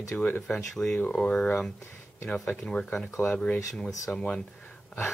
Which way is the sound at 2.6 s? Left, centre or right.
Centre.